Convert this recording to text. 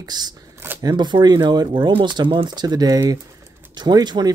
And before you know it, we're almost a month to the day. 2020.